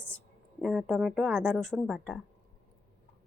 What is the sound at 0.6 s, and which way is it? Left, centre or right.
Speech, centre.